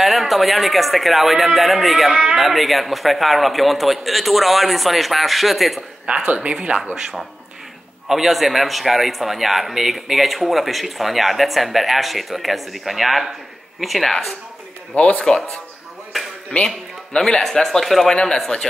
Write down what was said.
Nem tudom, hogy emlékeztek rá, vagy nem, de nem régen, most már egy pár hónapja mondtam, hogy 5 óra 30 van és már sötét van. Látod, még világos van. Ami azért, mert nem sokára itt van a nyár. Még egy hónap és itt van a nyár. December 1-től kezdődik a nyár. Mit csinálsz? Bohóckodsz? Mi? Na mi lesz? Lesz vacsora, vagy nem lesz vacsora?